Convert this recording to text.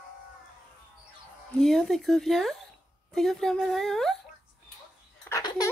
Ja, det går bra. Det går bra med deg òg.